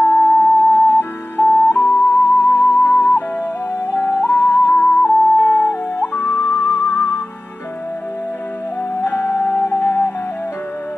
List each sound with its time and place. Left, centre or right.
0.0 s music: left
4.7 s music: left
8.9 s music: left